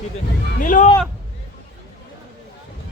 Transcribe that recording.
Nilu.